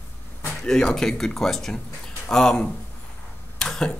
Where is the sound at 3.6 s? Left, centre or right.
Centre.